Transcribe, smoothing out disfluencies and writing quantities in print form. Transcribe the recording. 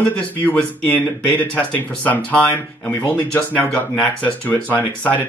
That this view was in beta testing for some time, and we've only just now gotten access to it, so I'm excited.